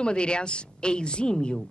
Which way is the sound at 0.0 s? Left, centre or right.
Left.